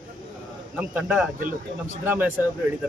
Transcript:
ನಮ್ಮ ತಂಡ ಗೆಲ್ಲುತ್ತೆ. ನಮ್ಮ ಸಿದ್ದರಾಮಯ್ಯ ಸಾಹೇಬರು ಹೇಳಿದ್ದಾರೆ.